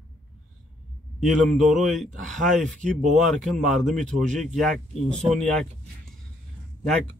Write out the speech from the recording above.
Илмдорои ҳайф, ки бовар кун, мардуми тоҷик як инсон як.